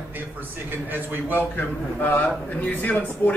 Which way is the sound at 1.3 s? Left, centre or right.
Left.